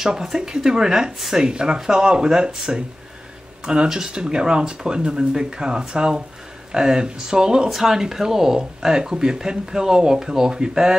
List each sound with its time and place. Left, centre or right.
0.0 s speech: centre